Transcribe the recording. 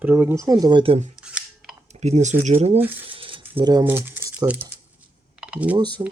Природній фон. Давайте піднесу джерело. Беремо ось так, підносимо.